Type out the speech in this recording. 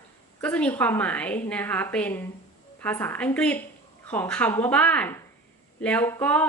ก็จะมีความหมายนะคะเป็นภาษาอังกฤษของคำว่าบ้าน แล้วก็